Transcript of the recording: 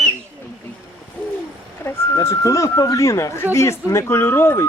Значить, коли в павліна хвіст не кольоровий,